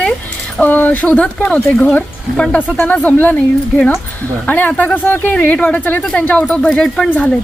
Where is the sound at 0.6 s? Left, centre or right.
Left.